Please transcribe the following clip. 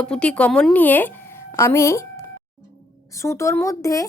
পুঁতি কমন নিয়ে আমি সুতোর মধ্যে।